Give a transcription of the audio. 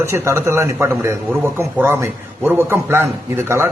வளர்ச்சியை தடுத்தெல்லாம் நிப்பாட்ட முடியாது. ஒரு பக்கம் பொறாமை, ஒரு பக்கம் பிளான். இது கலா.